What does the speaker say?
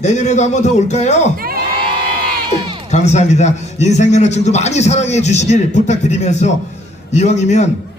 내년에도 한 번 더 올까요? 네! 감사합니다. 인생면허증도 많이 사랑해 주시길 부탁드리면서 이왕이면.